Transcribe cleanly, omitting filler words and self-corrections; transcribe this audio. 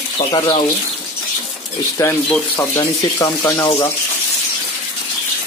पकड़ रहा हूँ। इस टाइम बहुत सावधानी से काम करना होगा।